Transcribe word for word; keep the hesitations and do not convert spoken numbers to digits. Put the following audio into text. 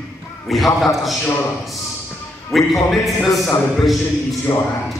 We have that assurance. We commit this celebration into your hand.